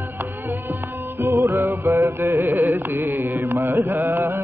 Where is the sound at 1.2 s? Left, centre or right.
Right.